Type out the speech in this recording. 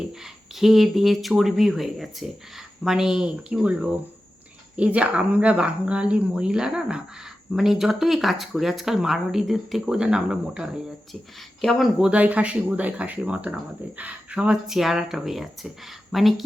খেয়ে দিয়ে চর্বি হয়ে গেছে। মানে কি বলবো, এই যে আমরা বাঙালি মহিলারা না, মানে যতই কাজ করি, আজকাল মারোয়াড়িদের থেকেও যেন আমরা মোটা হয়ে যাচ্ছি। কেমন গোদাই খাসি গোদাই খাসির মতন আমাদের সবার চেহারাটা হয়ে যাচ্ছে। মানে কি।